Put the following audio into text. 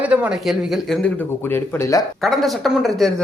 விதமான கேள்விகள் இருந்துகிட்டு இருக்கக்கூடிய அடிப்படையில் கடந்த சட்டமன்ற தேர்தல்.